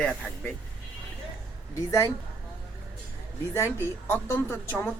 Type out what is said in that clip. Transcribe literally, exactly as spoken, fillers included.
দেয়া থাকবে। ডিজাইন ডিজাইনটি অত্যন্ত চমৎকার।